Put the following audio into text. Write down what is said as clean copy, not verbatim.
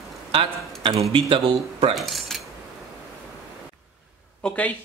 At an unbeatable price. Okay,